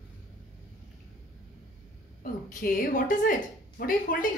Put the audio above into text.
Okay, what is it? What are you holding?